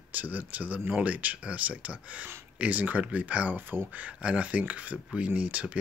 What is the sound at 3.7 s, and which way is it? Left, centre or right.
Speech, right.